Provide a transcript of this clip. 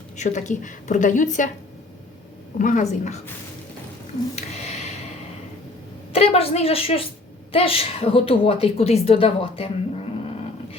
Що такі продаються в магазинах. Треба ж з них же щось теж готувати і кудись додавати.